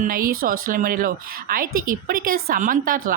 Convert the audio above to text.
ఉన్నాయి సోషల్ మీడియాలో. అయితే ఇప్పటికే సమంత.